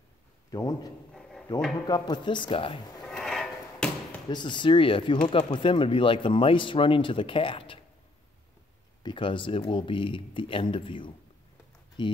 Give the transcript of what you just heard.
Don't hook up with this guy. This is Syria. If you hook up with him, it'd be like the mice running to the cat, because it will be the end of you. He